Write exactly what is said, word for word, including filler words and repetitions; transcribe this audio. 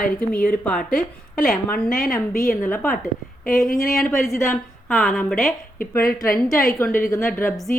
ആയിരിക്കും ഈ ഒരു പാട്ട്, അല്ലേ? മണ്ണേ നമ്പി എന്നുള്ള പാട്ട് എങ്ങനെയാണ് പരിചിതം? ആ, നമ്മുടെ ഇപ്പോൾ ട്രെൻഡ് ആയിക്കൊണ്ടിരിക്കുന്ന ഡ്രബ്സി.